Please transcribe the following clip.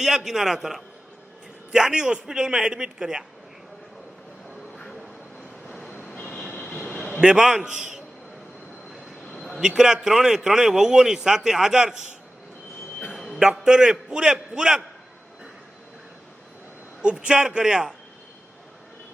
દરિયા કિનારા તરફ, ત્યાંની હોસ્પિટલમાં એડમિટ કર્યા. બેભાન દીકરા ત્રણે ત્રણે વહુઓની સાથે હાજર છે. ડોક્ટરે પૂરેપૂરા ઉપચાર કર્યા.